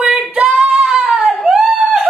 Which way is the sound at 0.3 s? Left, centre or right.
Right.